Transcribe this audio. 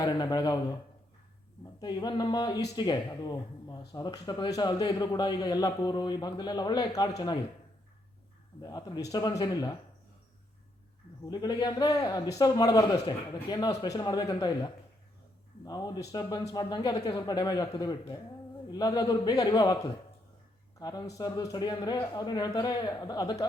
ಅರಣ್ಯ ಬೆಳಗಾವ್ದು. ಮತ್ತು ಇವನ್ ನಮ್ಮ ಈಸ್ಟಿಗೆ ಅದು ಸಂರಕ್ಷಿತ ಪ್ರದೇಶ ಅಲ್ಲದೆ ಇದ್ದರೂ ಕೂಡ ಈಗ ಯಲ್ಲಾಪುರ ಈ ಭಾಗದಲ್ಲೆಲ್ಲ ಒಳ್ಳೆ ಕಾಡು ಚೆನ್ನಾಗಿದೆ. ಅಂದರೆ ಆ ಥರ ಡಿಸ್ಟರ್ಬೆನ್ಸ್ ಏನಿಲ್ಲ ಹುಲಿಗಳಿಗೆ. ಅಂದರೆ ಡಿಸ್ಟರ್ಬ್ ಮಾಡಬಾರ್ದು ಅಷ್ಟೇ. ಅದಕ್ಕೇನು ನಾವು ಸ್ಪೆಷಲ್ ಮಾಡಬೇಕಂತ ಇಲ್ಲ. ನಾವು ಡಿಸ್ಟರ್ಬೆನ್ಸ್ ಮಾಡ್ದಂಗೆ ಅದಕ್ಕೆ ಸ್ವಲ್ಪ ಡ್ಯಾಮೇಜ್ ಆಗ್ತದೆ ಬಿಟ್ಟರೆ, ಇಲ್ಲಾಂದರೆ ಅದು ಬೇಗ ರಿವೈವ್ ಆಗ್ತದೆ. ಕಾರಂತ್ ಸರ್ದು ಸ್ಟಡಿ ಅಂದರೆ ಅವ್ರೇನು ಹೇಳ್ತಾರೆ, ಅದಕ್ಕೆ.